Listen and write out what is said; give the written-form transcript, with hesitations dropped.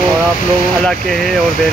और आप लोग इलाके है और।